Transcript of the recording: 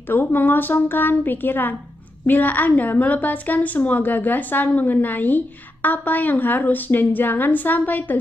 Itu mengosongkan pikiran. Bila Anda melepaskan semua gagasan mengenai apa yang harus dan jangan sampai.